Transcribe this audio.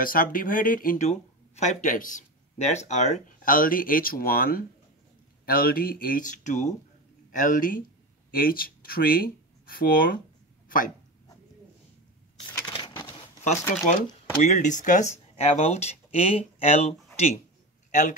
Subdivided into 5 types, that are LDH1, LDH2, LDH3, 4, 5. First of all, we will discuss about ALT,